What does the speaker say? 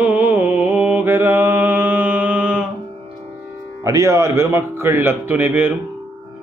அடியார் பெருமக்கள் அத்துணை பேரும்.